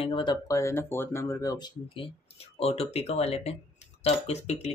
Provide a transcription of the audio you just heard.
के बाद आपको आ जाना फोर्थ नंबर पे ऑप्शन के ऑटो पिकअप वाले पे, तो आपको इस पर क्लिक।